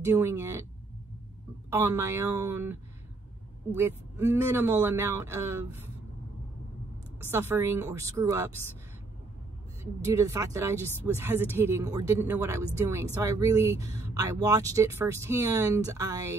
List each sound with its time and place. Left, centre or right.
0.0 s speech: centre
1.7 s speech: centre
7.2 s speech: centre
10.0 s speech: centre